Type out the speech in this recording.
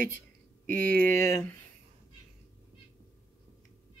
И.